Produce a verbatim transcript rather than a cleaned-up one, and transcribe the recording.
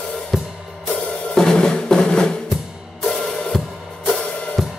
(no speech)